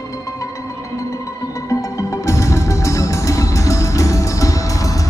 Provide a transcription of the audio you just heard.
(no speech)